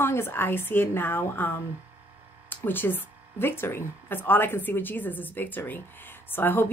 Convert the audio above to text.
Song is I See It Now, which is victory. That's all I can see with Jesus is victory. So I hope